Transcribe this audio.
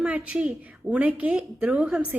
ஏமாற்றி உனக்கே துரோகம்.